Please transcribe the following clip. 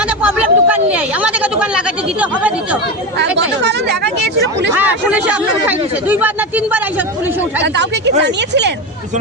আমাদের প্রবলেম, দোকান নেই, আমাদেরকে দোকান লাগাতে দিতে হবে, দিতে হবে। গতকালও দেখা গিয়েছিল পুলিশ। হ্যাঁ, পুলিশে উঠাই দিছে, দুইবার না তিনবার এসে পুলিশে উঠাই। কাউকে কি জানিয়েছিলেন?